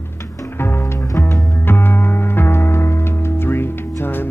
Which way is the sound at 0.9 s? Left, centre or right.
Left.